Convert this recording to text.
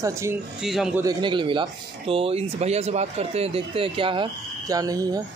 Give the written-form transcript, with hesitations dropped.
चीज़ हमको देखने के लिए मिला। तो इन भैया से बात करते हैं, देखते हैं क्या है क्या नहीं है।